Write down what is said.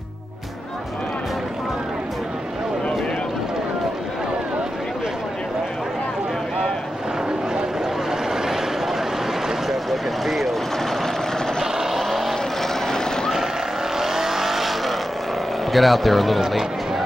Tough looking field. We got out there a little late.